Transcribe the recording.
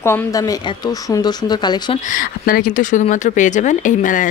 কম দামে এত সুন্দর সুন্দর কালেকশন আপনারা কিন্তু শুধুমাত্র পেয়ে যাবেন এই মেলায়।